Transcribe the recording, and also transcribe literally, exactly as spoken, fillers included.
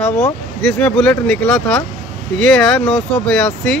वो जिसमें बुलेट निकला था, ये है नौ सौ बयासी।